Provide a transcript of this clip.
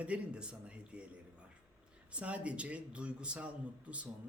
Kaderin de sana hediyeleri var. Sadece duygusal mutlu sonlar.